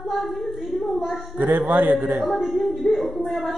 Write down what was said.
Henüz elime ulaştı. Grev var ya, grev. Ama dediğim gibi okumaya